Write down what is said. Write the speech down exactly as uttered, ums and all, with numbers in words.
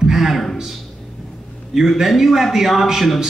Patterns. You, then you have the option of